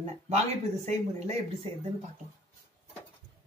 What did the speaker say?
வாங்க இப்போ இது செய்முறையில் எப்படி செய்யறதுன்னு பார்க்கலாம்.